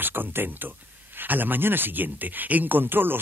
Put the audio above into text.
Contento. A la mañana siguiente encontró los